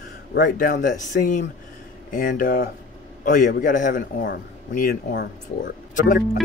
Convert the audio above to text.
Right down that seam. And oh yeah, we got to have an arm. We need an arm for it.